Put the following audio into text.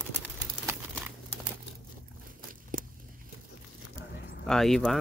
Ahí van.